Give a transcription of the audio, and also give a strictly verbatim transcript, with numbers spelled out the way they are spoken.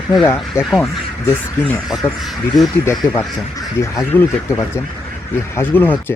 আপনারা এখন যে স্ক্রিনে অর্থাৎ ভিডিওটি দেখতে পাচ্ছেন, যে হাঁসগুলো দেখতে পাচ্ছেন, এই হাঁসগুলো হচ্ছে।